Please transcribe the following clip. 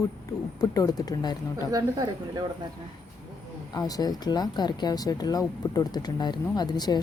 ഉപ്പിട്ട് കൊടുത്തിട്ടുണ്ടായിരുന്നു കേട്ടോ. കറിക്ക് ആവശ്യമായിട്ടുള്ള ഉപ്പിട്ട് കൊടുത്തിട്ടുണ്ടായിരുന്നു. അതിന് ശേഷം.